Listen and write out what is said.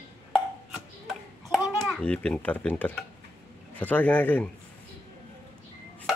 Sini Bella. Ih, pintar, pintar. Satu lagi naikin.